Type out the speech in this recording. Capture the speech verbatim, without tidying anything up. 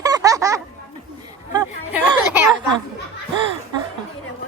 แล้วจ้ะ